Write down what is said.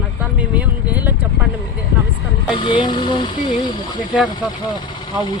Sir మేమేం చేయలేదు చెప్పండి మీరే. నమస్కారం. ఏళ్ళు నుండి ఒకటే ఆ.